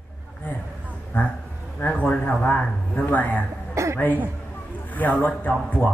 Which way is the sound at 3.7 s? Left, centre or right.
Right.